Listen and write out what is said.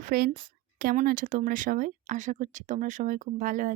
Friends, কেমন আছো তোমরা সবাই? আশা করছি তোমরা সবাই খুব ভালো আছো।